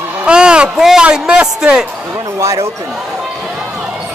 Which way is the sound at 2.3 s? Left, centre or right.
Right.